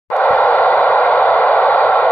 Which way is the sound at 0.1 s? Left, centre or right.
Left.